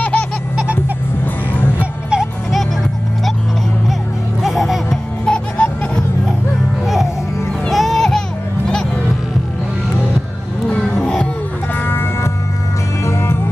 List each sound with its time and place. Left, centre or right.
0.0 s a sound: centre
1.8 s music: centre
4.4 s music: centre
5.2 s music: centre
7.7 s music: centre
10.7 s music: centre
11.7 s music: left